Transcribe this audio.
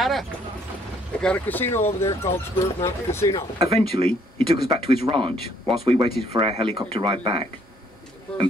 They got a casino over there called Spirit Mountain Casino. Eventually, he took us back to his ranch whilst we waited for our helicopter ride back. And